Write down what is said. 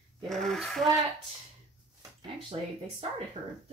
Get her arms flat. Actually, they started her.